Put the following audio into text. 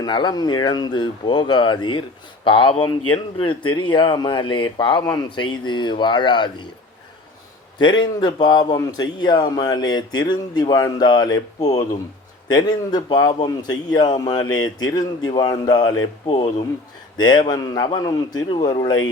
நலம் இழந்து போகாதீர். பாவம் என்று தெரியாமலே பாவம் செய்து வாழாதீர். தெரிந்து பாவம் செய்யாமலே திருந்தி வாழ்ந்தால் எப்போதும், தெரிந்து பாவம் செய்யாமலே திருந்தி வாழ்ந்தால் எப்போதும் தேவன் அவனும் திருவருளை.